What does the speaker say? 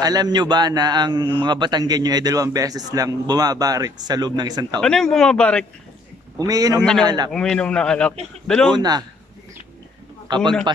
Alam nyo ba na ang mga Batanggenyo ay dalawang beses lang bumabarik sa loob ng isang taon? Ano yung bumabarik? Umiinom ng alak. Umiinom ng alak. Dalawang Una, kapag Una.